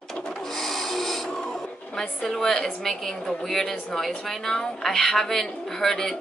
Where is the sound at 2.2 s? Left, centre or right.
Centre.